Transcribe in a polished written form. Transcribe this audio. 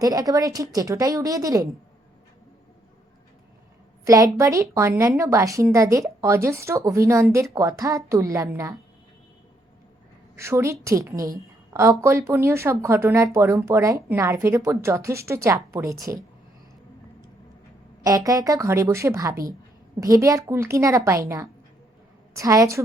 একেবারে ঠিক চেটোটাই উড়িয়ে দিলেন। ফ্ল্যাট বাড়ির অন্যান্য বাসিন্দাদের অজস্র অভিনন্দের কথা আর তুললাম না। শরীর ঠিক নেই, অকল্পনীয় সব ঘটনার পরম্পরায় নার্ভের ওপর যথেষ্ট চাপ পড়েছে। একা একা ঘরে বসে ভাবি, ভেবে আর কুলকিনারা পাই না। ছায়াছবি।